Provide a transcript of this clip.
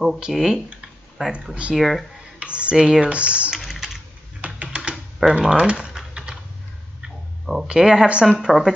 Okay, let's put here sales per month. Okay, I have some properties.